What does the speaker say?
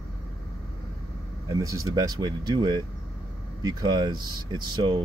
And this is the best way to do it because it's so